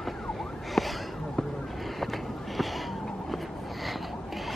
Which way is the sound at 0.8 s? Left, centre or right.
Centre.